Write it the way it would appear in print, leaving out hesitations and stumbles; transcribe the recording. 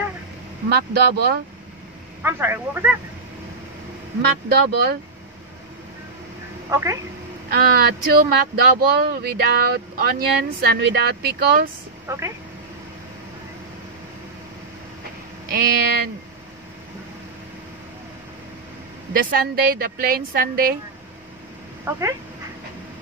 McDouble. I'm sorry, what was that? McDouble. Okay. 2 McDouble without onions and without pickles. Okay. And the sundae, the plain sundae. Okay.